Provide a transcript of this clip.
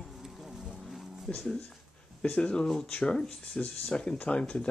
This is a little church. This is the second time today.